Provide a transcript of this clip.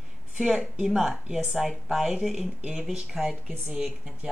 Für immer, ihr seid beide in Ewigkeit gesegnet.